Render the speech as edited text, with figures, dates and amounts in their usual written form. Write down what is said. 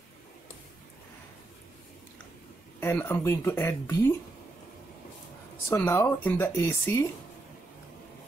And I'm going to add B. So now in the AC,